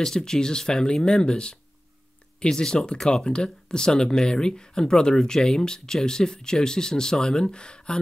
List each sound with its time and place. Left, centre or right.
0.0 s speech: centre